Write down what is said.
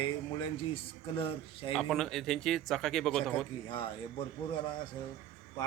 हे मुलांची कलर. आपण त्यांची चकाकी बघत आहोत. हा, हे भरपूर याला असं.